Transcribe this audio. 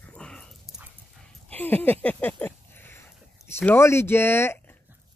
Slowly, Je.